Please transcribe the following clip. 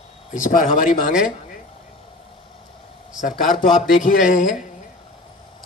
इस पर हमारी मांगे, सरकार तो आप देख ही रहे हैं।